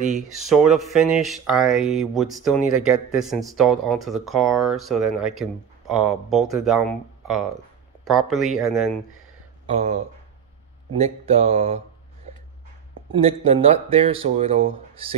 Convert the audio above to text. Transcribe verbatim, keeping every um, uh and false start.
Sort of finished. I would still need to get this installed onto the car so then I can uh, bolt it down uh, properly and then uh, nick the nick the nut there so it'll